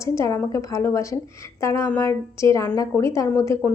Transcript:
যারা আমাকে ভালোবাসেন তারা আমার যে রান্না করি তার মধ্যে কোনো।